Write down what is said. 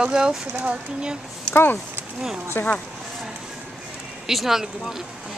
Logo for the jalapeno. Colin, say hi. He's not in a good mood.